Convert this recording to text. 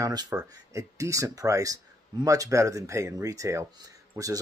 Counters for a decent price, much better than paying retail, which is